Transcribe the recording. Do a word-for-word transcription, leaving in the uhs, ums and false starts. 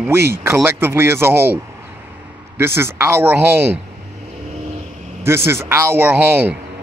We collectively as a whole. This is our home. This is our home.